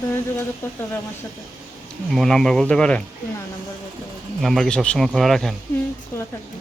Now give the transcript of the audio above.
যোগাযোগ করতে হবে আমার সাথে। নাম্বার বলতে পারেন? না, নাম্বার বলতে পারবো না। নাম্বার কি সবসময় খোলা রাখেন? হুম, খোলা থাকবে।